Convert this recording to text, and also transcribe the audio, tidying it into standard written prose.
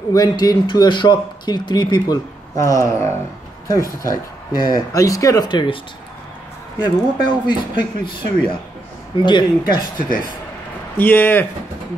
Went into a shop, killed 3 people. Ah, terrorist attack, yeah. Are you scared of terrorists? Yeah, but what about all these people in Syria? They're getting gassed to death. Yeah.